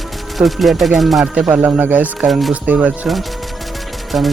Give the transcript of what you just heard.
তো প্লেয়ারটাকে আমি মারতে পারলাম না গাইস, কারণ বুঝতেই পারছো। তো আমি।